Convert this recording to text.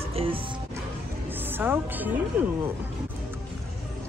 Is so cute.